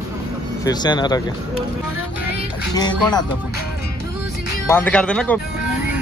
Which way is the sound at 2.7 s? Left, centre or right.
Centre.